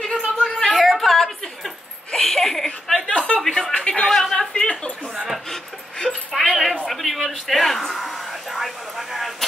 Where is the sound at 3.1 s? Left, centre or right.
Left.